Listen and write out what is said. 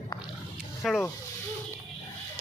ছাড়ো।